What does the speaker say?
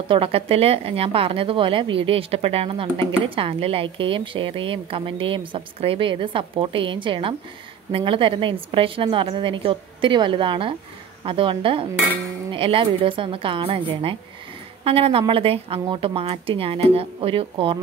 തുടക്കത്തിൽ ഞാൻ പറഞ്ഞതുപോലെ വീഡിയോ ഇഷ്ടപ്പെടുകയാണെന്നുണ്ടെങ്കിൽ ചാനൽ ലൈക്ക് ചെയ്യുകയും ഷെയർ ചെയ്യുകയും കമൻറ്റ് ചെയ്യുകയും സബ്സ്ക്രൈബ് ചെയ്ത് സപ്പോർട്ട് ചെയ്യുകയും ചെയ്യണം. നിങ്ങൾ തരുന്ന ഇൻസ്പിറേഷൻ എന്ന് പറയുന്നത് എനിക്ക് ഒത്തിരി വലുതാണ്. അതുകൊണ്ട് എല്ലാ വീഡിയോസും ഒന്ന് കാണുകയും ചെയ്യണേ. അങ്ങനെ നമ്മളിതേ അങ്ങോട്ട് മാറ്റി ഞാനങ്ങ് ഒരു കോർണർ.